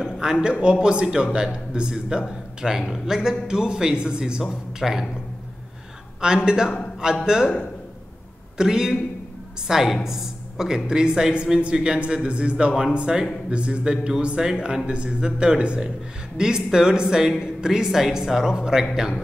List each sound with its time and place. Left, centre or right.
0.2 s speech: centre
6.2 s speech: centre
8.5 s speech: centre